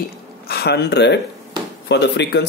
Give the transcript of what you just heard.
100 for the frequency.